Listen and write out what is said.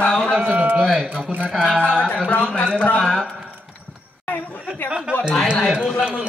ที่ร่วมสนุกด้วยขอบคุณนะครับขอบคุณที่มาด้วยนะครับ หลายหลายมุกแล้วมึง